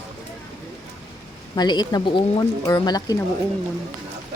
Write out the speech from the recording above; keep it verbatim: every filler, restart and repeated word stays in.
Maliit na buongon or malaki na buongon.